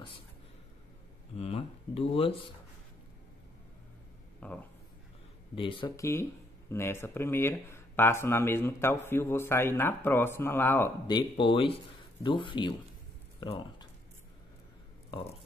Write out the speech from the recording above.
Uma, duas, ó. Desço aqui, nessa primeira, passo na mesma que tá o fio, vou sair na próxima lá, ó, depois do fio. Pronto. Ó.